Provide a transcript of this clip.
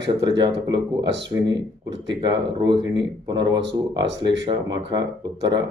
నక్షత్ర జాతకులకు అశ్విని, కృత్తిక, రోహిణి, పునర్వసు, ఆశ్లేష, మఖ, ఉత్తర,